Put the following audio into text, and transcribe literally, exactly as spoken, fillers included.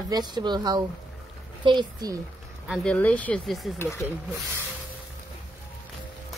Vegetable, how tasty and delicious this is looking.